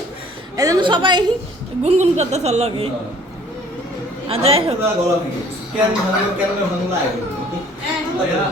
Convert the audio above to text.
এই জন্য সবাই গুনগুন করতেছে লগে। আর যাই হোক। পুরা গলা ভেঙে গেছে। কেন ভাঙলো, কেন ভাঙলো, I don't know.